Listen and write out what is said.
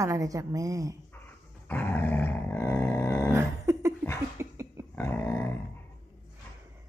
อะไรจากแม่